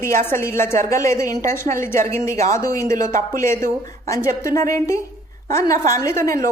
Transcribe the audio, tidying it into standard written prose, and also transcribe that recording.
అసలు ఇలా జరగలేదు, ఇంటెన్షనల్లీ జరిగింది కాదు, ఇందులో తప్పు లేదు అని చెప్తున్నారేంటి? నా ఫ్యామిలీతో నేను.